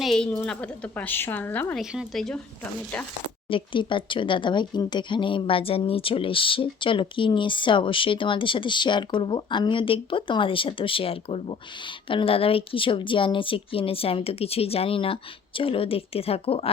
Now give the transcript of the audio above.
এই নুন আপাতত 500 আনলাম। আর এখানে তো এই যে টমেটো দেখতেই পাচ্ছ, দাদাভাই কিন্তু এখানে বাজার নিয়ে চলে এসছে। চলো কি নিয়ে এসছে অবশ্যই তোমাদের সাথে শেয়ার করব, আমিও দেখব, তোমাদের সাথেও শেয়ার করব। কারণ দাদাভাই কী সবজি আনেছে কী এনেছে আমি তো কিছুই জানি না। চলো দেখতে থাকো।